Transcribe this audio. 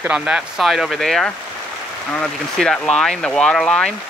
On that side over there, I don't know if you can see that line, the water line.